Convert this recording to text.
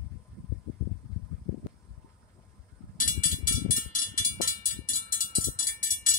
(no speech)